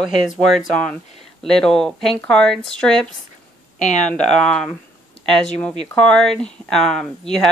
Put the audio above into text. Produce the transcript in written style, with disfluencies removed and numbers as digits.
His words on little paint card strips, and as you move your card, you have